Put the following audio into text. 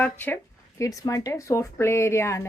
છે કિડ્સ માટે, soft play area અને.